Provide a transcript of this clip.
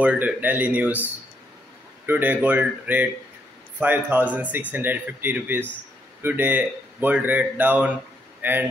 Gold daily news. Today gold rate 5650 rupees. Today gold rate down and.